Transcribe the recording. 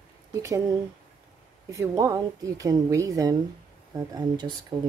You can, if you want, you can weigh them, but I'm just going